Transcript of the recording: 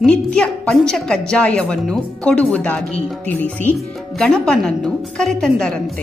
ನಿತ್ಯ ಪಂಚಕಜ್ಜಾಯವನ್ನು ಕೊಡುವುದಾಗಿ ತಿಳಿಸಿ ಗಣಪನನ್ನು ಕರೆತಂದರಂತೆ.